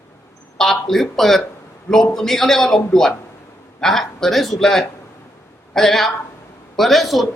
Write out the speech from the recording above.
ปรับหรือเปิดลมตรงนี้เขาเรียกว่าลมด่วน นะฮะเปิดให้สุดเลย เข้าใจไหมครับ เปิดให้สุด